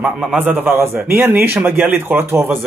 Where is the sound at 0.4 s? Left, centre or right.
Right.